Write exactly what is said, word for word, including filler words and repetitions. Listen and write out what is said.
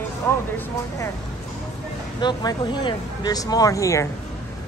Oh, there's more there. Look, Michael, here. There's more here.